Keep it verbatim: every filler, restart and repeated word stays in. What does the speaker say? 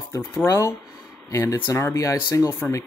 The throw, and it's an R B I single for